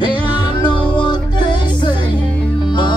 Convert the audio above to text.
Yeah, I know what they say.